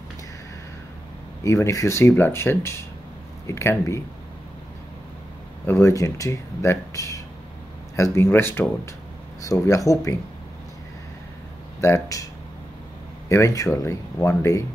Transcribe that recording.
Even if you see bloodshed, it can be a virginity that has been restored. So we are hoping that eventually one day